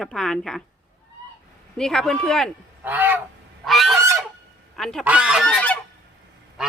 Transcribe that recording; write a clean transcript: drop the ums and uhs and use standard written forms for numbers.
ธพาลค่ะ นี่ค่ะเพื่อนๆ อันธพาลค่ะ